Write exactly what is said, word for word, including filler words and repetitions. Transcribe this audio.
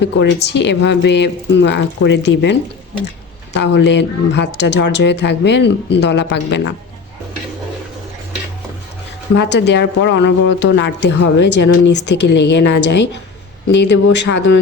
করেছি এভাবে করে দিবেন, তাহলে ভাতটা ঝরঝরে থাকবে, দলা পাকবে না। ভাতটা দেওয়ার পর অনবরত নাড়তে হবে যেন নিচ থেকে লেগে না যায়। দিয়ে দেবো স্বাদ।